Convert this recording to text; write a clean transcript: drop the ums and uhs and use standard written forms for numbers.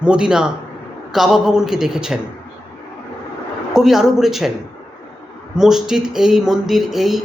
Medina কাবা ভবনকে দেখেছেন। কবি আরও বলেছেন, মসজিদ এই, মন্দির এই।